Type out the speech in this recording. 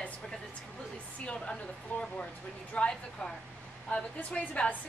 Because it's completely sealed under the floorboards when you drive the car. But this weighs about